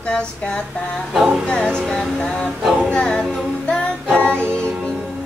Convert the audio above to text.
Kashkata, awkashkata, tuta tuta kaymi.